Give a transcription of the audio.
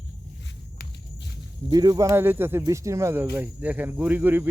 Video বানাই লইতেছে বৃষ্টির মাঝে ভাই, দেখেন গুড়ি গুড়ি।